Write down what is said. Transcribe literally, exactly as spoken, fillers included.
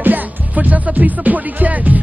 That for just a piece of putty cat.